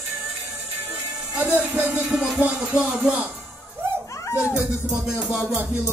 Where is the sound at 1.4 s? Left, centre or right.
Centre.